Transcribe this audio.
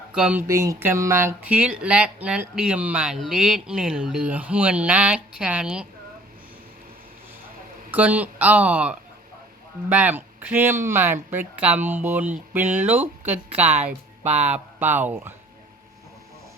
ก็เป็นสมาชิกและนักเรียนหมายเลข1หรือหัวหน้าชั้น คนออกแบบเครื่องหมายประจำวงเป็นรูปกระต่ายป่าเป่า